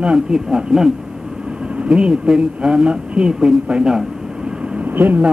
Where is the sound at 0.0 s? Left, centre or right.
Centre.